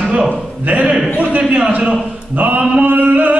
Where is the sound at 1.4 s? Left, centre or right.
Right.